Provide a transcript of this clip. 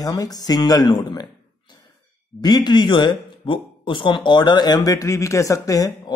हम एक single node में। बी ट्री जो है वो उसको हम order M way tree भी कह सकते हैं।